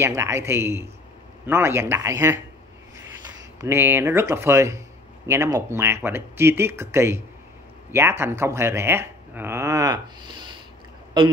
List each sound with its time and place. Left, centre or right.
0.0 s speech: centre
3.6 s a man's voice: centre